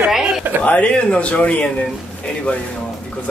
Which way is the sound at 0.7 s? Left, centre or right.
Left.